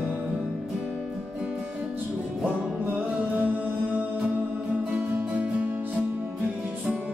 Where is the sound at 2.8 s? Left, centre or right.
Right.